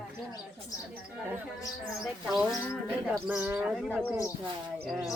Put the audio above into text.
โอ้ได้กลับมาที่ประเทศไทย